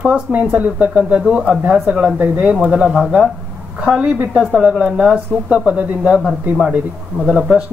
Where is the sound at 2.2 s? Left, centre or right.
Right.